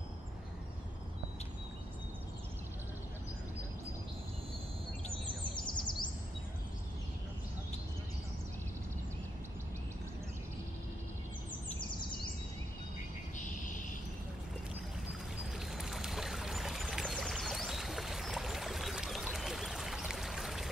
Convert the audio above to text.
(no speech)